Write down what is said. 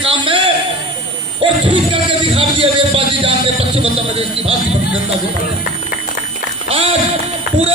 काम में और ठीक करके दिखा दिया। वेदपाल जी जानते पश्चिम उत्तर प्रदेश की भारतीय जनता पार्टी आज पूरे।